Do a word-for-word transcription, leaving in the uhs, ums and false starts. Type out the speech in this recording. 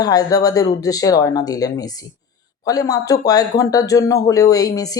হায়দ্রাবাদের উদ্দেশ্যে রওনা দিলেন মেসি। ফলে মাত্র কয়েক ঘন্টার জন্য হলেও এই মেসি।